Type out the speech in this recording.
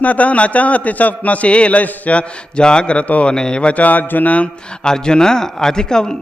నచాతి స్వప్నశీలస్య జాగ్రతో నైవ చార్జున. అర్జున, అధిక